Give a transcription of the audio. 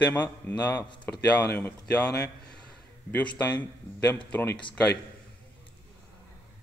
Система на втвърдяване и омекотяване Bilstein Damptronic Sky.